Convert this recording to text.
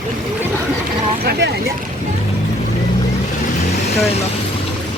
જોઈ લો.